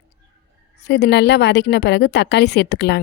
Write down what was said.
So இது நல்லா வதக்கின பிறகு தக்காளி சேர்த்துக்கலாங்க.